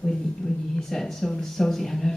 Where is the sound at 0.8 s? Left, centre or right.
Centre.